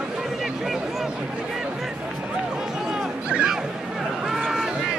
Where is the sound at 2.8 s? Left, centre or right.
Centre.